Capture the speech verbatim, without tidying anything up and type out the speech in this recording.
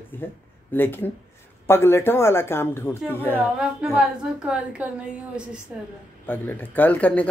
है लेकिन पगलेटों वाला काम ढूंढती है। मैं अपने बालों को कर्ल करने की कोशिश कर रहा हूँ। पगलेट कर्ल करने का।